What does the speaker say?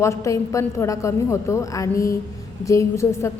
Watch time पण थोडा कमी होतो आणि जे व्ह्यूज असतात.